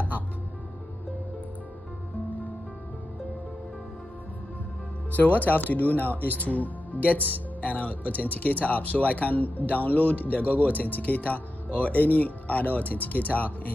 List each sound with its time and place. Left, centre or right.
5.1 s speech: left